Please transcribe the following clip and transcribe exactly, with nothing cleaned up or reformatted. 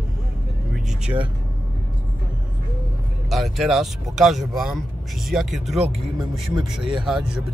Widzicie? Ale teraz pokażę wam, przez jakie drogi my musimy przejechać, żeby